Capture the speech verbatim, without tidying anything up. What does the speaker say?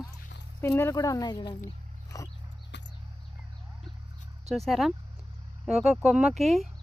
పిందెలు కూడా ఉన్నాయి చూడండి. చూసారా, ఒక కొమ్మకి.